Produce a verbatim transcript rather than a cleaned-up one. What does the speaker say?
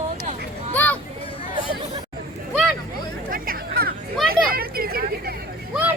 One. One, two. One.